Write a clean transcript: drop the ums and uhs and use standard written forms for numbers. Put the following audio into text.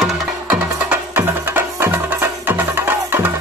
(no speech)